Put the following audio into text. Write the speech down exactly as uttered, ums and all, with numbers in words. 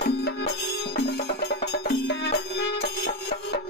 (no speech)